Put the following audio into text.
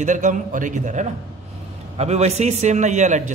इधर कम और एक इधर है ना। अभी वैसे ही सेम ना ये वाला एडजस्ट।